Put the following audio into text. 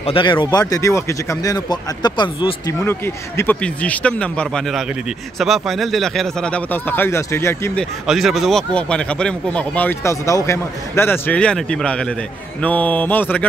او دغه روباټ دی وخت کې چې کوم دی نو په 58 ټیمونو کې دی په 25 نمبر باندې راغلي دي. سبا فاینل دی له خیره سره، دا به تاسو ته ښایي د استرالیا ټیم دی او دې سره به زه وخت په وخت باندې خبرې هم کوم، خو ما وایي چې تاسو ته دا وښیم دا د استرالیا نه ټیم راغلی دی. نو ما ورسره.